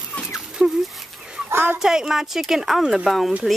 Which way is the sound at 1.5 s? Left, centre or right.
Right.